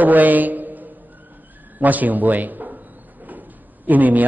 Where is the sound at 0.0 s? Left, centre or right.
Right.